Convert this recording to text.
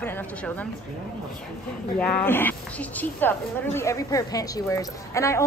Enough to show them. Yeah. She's cheeked up in literally every pair of pants she wears. And I